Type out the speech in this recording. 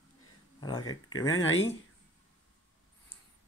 Para que vean ahí.